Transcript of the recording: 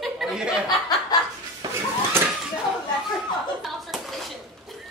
Oh yeah. No, that's Circulation.